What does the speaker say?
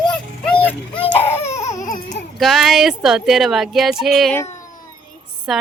Guys, તો અત્યારે વાગ્યા છે.